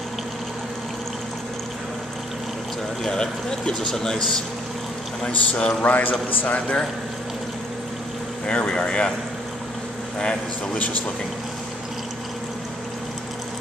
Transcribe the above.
But yeah, that gives us a nice rise up the side there. There we are, yeah. That is delicious looking.